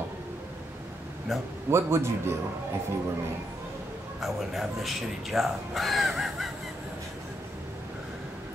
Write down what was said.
No. What would you do if you were me? I wouldn't have this shitty job.